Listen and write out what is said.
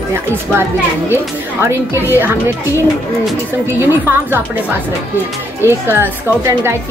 इस बार भी जाएंगे। और इनके लिए हमने 3 किस्म की यूनिफॉर्म्स अपने पास रखी हैं, एक scout and guide.